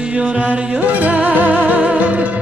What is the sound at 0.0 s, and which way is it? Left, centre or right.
Music, centre.